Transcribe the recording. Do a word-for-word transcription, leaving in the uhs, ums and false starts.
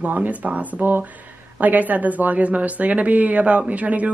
Long as possible. Like I said, this vlog is mostly gonna be about me trying to get